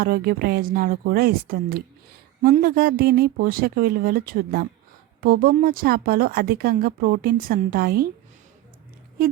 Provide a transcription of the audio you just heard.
ఆరోగ్య ప్రయోజనాలు కూడా ఇస్తుంది. ముందుగా దీని పోషక విలువలు చూద్దాం. పోబొమ్మ చేపలో అధికంగా ప్రోటీన్స్ ఉంటాయి.